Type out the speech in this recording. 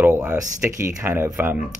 Little sticky kind of